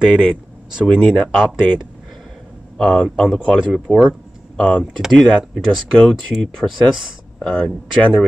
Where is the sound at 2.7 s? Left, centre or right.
Centre.